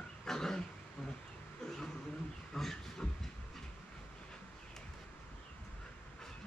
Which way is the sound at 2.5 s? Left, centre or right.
Centre.